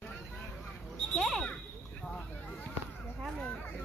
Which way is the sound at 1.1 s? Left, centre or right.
Centre.